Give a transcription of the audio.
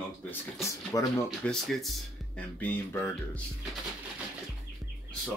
Biscuits. Buttermilk biscuits and bean burgers. So.